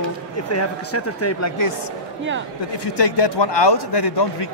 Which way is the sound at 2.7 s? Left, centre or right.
Left.